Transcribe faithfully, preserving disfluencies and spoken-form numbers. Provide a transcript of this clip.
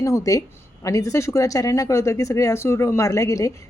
नव्हते. आणि जसं शुक्राचार्यांना कळतं की सगळे असुर मारले गेले.